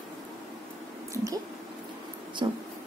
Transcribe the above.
Okay, so.